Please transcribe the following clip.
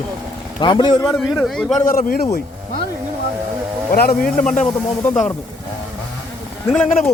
റാമ്പിളി ഒരുപാട് പേരുടെ വീട് പോയി. ഒരാളുടെ വീടിന്റെ മണ്ടേ മൊത്തം തകർന്നു. നിങ്ങൾ എങ്ങനെ പോകും?